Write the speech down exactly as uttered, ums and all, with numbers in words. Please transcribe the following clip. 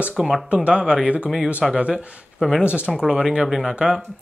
மட்டும்தான், வேறு எதுக்குமே யூஸ் ஆகாது. இப்போ மெனு சிஸ்டம்குள்ளே வரீங்க அப்படின்னாக்கா.